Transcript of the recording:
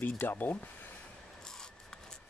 Be doubled.